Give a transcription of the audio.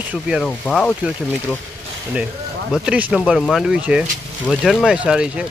રૂપિયાનો ભાવ થયો છે મિત્રો. અને 32 નંબર માંડવી છે, વજનમાં સારી છે.